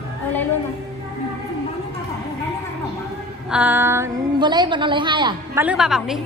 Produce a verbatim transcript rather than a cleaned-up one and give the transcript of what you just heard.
Ờ, lấy luôn mà. À, vừa lấy bọn nó lấy hai à? Ba nước ba bỏng đi.